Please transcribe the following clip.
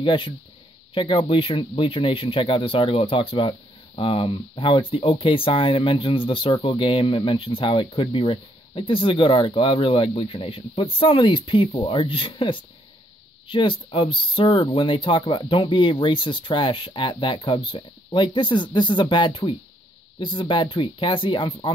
You guys should check out Bleacher Nation. Check out this article. It talks about how it's the OK sign. It mentions the circle game. It mentions how it could be like, this is a good article. I really like Bleacher Nation. But some of these people are just absurd when they talk about don't be a racist trash at that Cubs fan. Like, this is a bad tweet. This is a bad tweet. Cassie, I'm